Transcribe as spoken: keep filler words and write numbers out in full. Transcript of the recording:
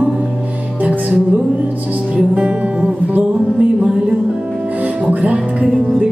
Так целуют сестренку в лоб мимолет, украдкой.